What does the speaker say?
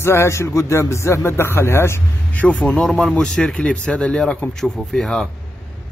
تهزهاش القدام بزاف، ما تدخلهاش. شوفوا normalement circlips هذا اللي راكم تشوفوا فيها.